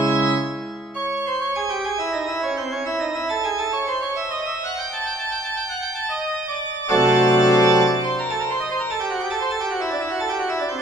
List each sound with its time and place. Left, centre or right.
6.9 s organ: left